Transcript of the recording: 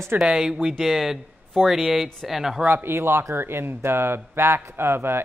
Yesterday we did 488s and a Harrop E-locker in the back of a